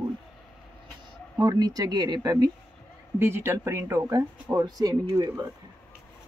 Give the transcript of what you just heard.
और नीचे घेरे पे भी डिजिटल प्रिंट होगा और same you work है।